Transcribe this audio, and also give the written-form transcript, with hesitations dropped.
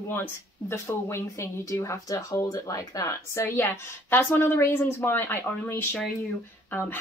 Want the full wing thing, you do have to hold it like that. So yeah, that's one of the reasons why I only show you